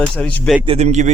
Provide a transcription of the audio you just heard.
Arkadaşlar, hiç beklediğim gibi.